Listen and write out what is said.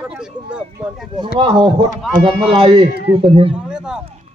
Nungah ho khut ajam nalai, tuchan hin.